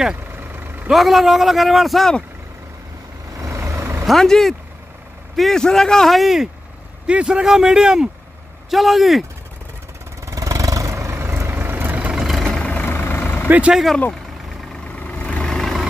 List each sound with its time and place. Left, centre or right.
0.4 s vehicle: right
0.8 s speech: centre
3.3 s vehicle: right
4.0 s speech: centre
7.1 s speech: centre
10.2 s vehicle: right
11.9 s vehicle: right
12.2 s vehicle: centre
12.6 s vehicle: left
13.5 s speech: right
15.0 s vehicle: left
15.4 s vehicle: centre